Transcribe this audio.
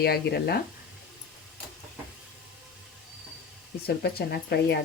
ಆಗಿರಲ್ಲ. ಇದು ಸ್ವಲ್ಪ ಚೆನ್ನಾಗಿ ಫ್ರೈ.